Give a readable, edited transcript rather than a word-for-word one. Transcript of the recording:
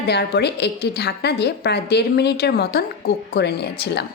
দেওয়ার পরে একটি ঢাকনা দিয়ে প্রায় 1.5 মিনিটের মতন কুক করে নিয়েছিলাম।